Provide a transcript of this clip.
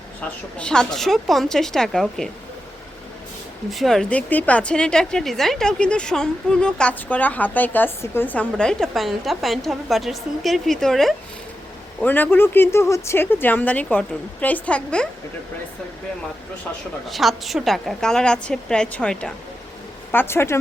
750 টাকা। Okay sure, দেখতেই পাচ্ছেন এটা একটা ডিজাইন, এটাও কিন্তু সম্পূর্ণ কাজ করা, হাতায় কাজ, সিকোয়েন্স এমব্রয়ডারি। এটা প্যানেলটা, প্যান্ট হবে বাটার সিল্কের ভিতরে, ওড়নাগুলো কিন্তু হচ্ছে জামদানি কটন। প্রাইস থাকবে? এটার প্রাইস থাকবে মাত্র 700 টাকা। 700 টাকা। কালার আছে প্রায় 6টা, 5-6টার।